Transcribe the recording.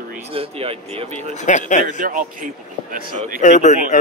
Isn't that the idea behind it? They're all capable. That's okay. Urban.